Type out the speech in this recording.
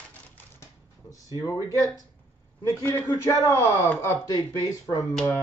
Let's see what we get. Nikita Kucherov, update base from